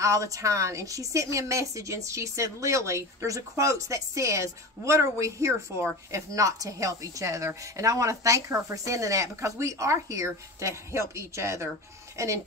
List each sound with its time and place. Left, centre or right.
0.0 s a woman's voice: right